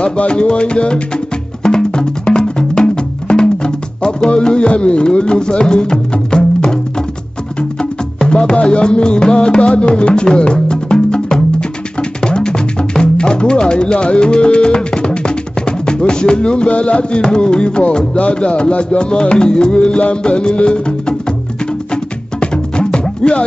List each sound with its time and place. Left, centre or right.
0.0 s music: left
8.3 s music: left
12.0 s speech: left
19.1 s music: left